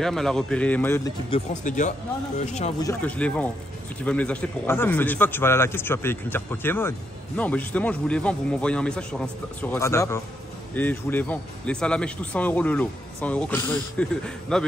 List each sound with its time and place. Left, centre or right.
0.0 s speech: centre
1.3 s speech: left
2.8 s speech: centre